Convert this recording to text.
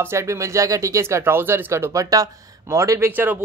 Set भी मिल जाएगा, ठीक है। इसका ट्राउजर, इसका दुपट्टा, मॉडल पिक्चर और।